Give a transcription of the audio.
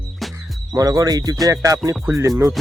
মনে করো YouTube channel একটা আপনি খুললেন নতুন।